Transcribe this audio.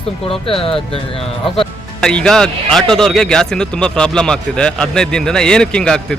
ಕೊಡೋಕೆ ಅವಕಾಶ. ಈಗ ಆಟೋದವ್ರಿಗೆ ಗ್ಯಾಸಿಂದ ತುಂಬ ಪ್ರಾಬ್ಲಮ್ ಆಗ್ತಿದೆ. 15 ದಿನದಿಂದ ಏನಕ್ಕೆ ಹಿಂಗೆ ಆಗ್ತಿದೆ?